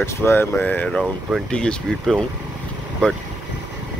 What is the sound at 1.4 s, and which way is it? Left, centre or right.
Speech, centre.